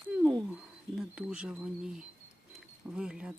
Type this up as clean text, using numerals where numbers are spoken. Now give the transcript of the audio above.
Ну, не дуже вони виглядають.